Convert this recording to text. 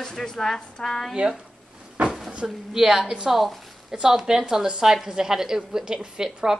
Coasters last time. Yep. So yeah, it's all bent on the side because it didn't fit properly.